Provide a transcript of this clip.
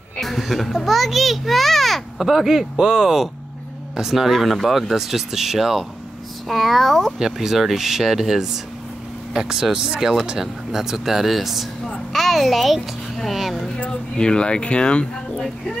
A buggy! A buggy! Whoa! That's not even a bug, that's just a shell. Shell? Yep, he's already shed his exoskeleton. That's what that is. I like him. You like him?